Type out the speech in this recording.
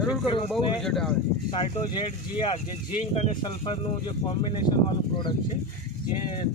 જરૂર કરવું, બહુ રિઝલ્ટ આવે. સાઇટોઝેડ જીઆર, જે ઝીંક અને સલ્ફરનું જે કોમ્બિનેશનવાળું પ્રોડક્ટ છે, જે.